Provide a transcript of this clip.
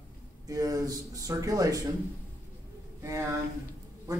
Is circulation, and what